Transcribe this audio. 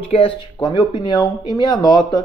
Podcast com a minha opinião e minha nota.